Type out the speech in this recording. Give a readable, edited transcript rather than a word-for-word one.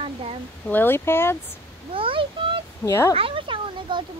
On them. Lily pads? Lily pads? Yep. I wish I want to go to